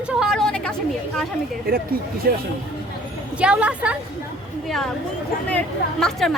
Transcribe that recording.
সহ আরো অনেক আসামিদের। এরা কি কিসের আসামি? জিয়াউল হাসান গুম খুনের মাস্টার।